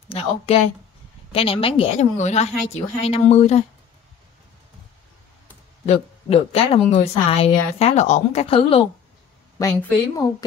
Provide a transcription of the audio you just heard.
Là ok. Cây này em bán rẻ cho mọi người thôi, 2 triệu 250 thôi. Được cái là mọi người xài khá là ổn các thứ luôn. Bàn phím ok.